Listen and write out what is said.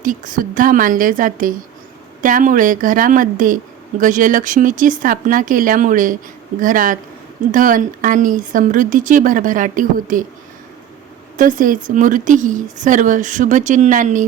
प्रतीकसुद्धा मानले जाते. त्यामुळे घरामध्ये गजलक्ष्मीची स्थापना केल्यामुळे घरात धन आणि समृद्धीची भरभराटी होते. तसेच मूर्ती ही सर्व शुभचिन्हांनी.